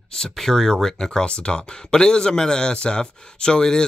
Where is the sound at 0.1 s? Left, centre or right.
Centre.